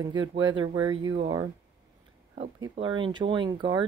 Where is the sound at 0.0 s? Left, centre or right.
Centre.